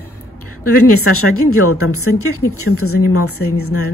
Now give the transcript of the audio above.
Ну, вернее, Саша один делал, там сантехник чем-то занимался, я не знаю.